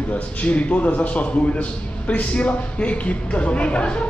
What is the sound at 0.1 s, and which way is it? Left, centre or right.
A man's voice, left.